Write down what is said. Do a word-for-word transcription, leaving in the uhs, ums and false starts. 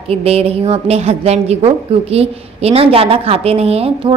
के दे रही हूँ अपने हस्बैंड जी को, क्योंकि ये ना ज़्यादा खाते नहीं हैं, थोड़ा।